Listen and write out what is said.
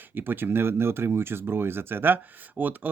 І потім не отримуючи зброї за це. Да? От.